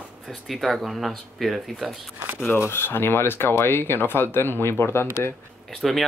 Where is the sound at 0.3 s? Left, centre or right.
Centre.